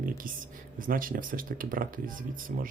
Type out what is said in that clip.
Якісь значення все ж таки брати звідси можна.